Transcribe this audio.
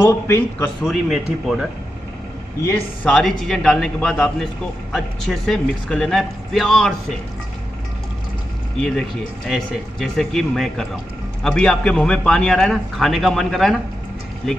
2 pinch कसूरी मेथी powder. ये सारी चीज़ें डालने के बाद आपने इसको अच्छे से मिक्स कर लेना है प्यार से। ये देखिए ऐसे, जैसे कि मैं कर रहा हूँ। अभी आपके मुंह में पानी आ रहा है ना, खाने का मन कर रहा है ना।